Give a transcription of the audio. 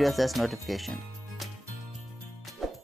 As notification.